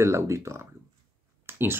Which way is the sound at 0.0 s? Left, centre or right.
Right.